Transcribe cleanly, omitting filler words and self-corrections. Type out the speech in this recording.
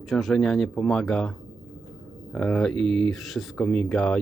Obciążenia nie pomaga i wszystko miga.